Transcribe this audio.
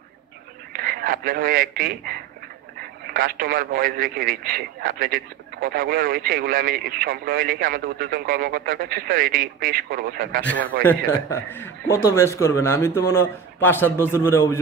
আপনার হয়ে একটি কাস্টমার ভয়েস রেখে দিচ্ছি। আপনার যে কথাগুলো রয়েছে এগুলো আমি সম্পূর্ণভাবে লিখে আমাদের ঊর্ধ্বতন কর্মকর্তার কাছে স্যার এটি পেশ করবো sir, customer voice হিসেবে। কত পেশ করবেন? আমি তো মনে হয় 5-7 বছর ধরে অভিযোগ।